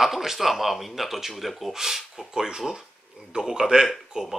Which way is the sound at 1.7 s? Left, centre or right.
Centre.